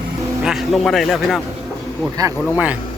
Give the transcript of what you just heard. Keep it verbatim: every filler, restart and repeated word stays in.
อ่ะลงมาได้แล้วพี่น้องโอ้ทางเขาลงมา